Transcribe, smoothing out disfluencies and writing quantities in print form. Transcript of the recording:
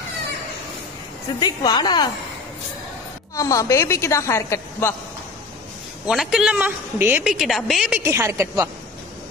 சித்திக் வாடா. ஆமா, பேபிக்கு தான் ஹேர் கட் வா. உனக்கு இல்லம்மா, பேபிக்குடா, பேபிக்கு ஹேர் கட் வா.